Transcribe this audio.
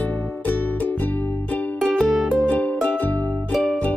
(no speech)